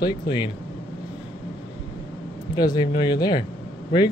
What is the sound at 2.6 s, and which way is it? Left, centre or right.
Speech, centre.